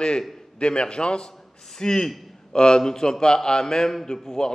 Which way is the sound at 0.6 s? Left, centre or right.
Left.